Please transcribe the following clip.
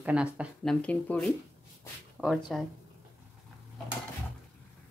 का नाश्ता, नमकीन पूड़ी और चाय।